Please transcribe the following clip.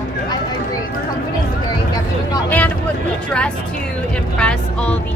I agree. Comfort is very And what we dress to impress all the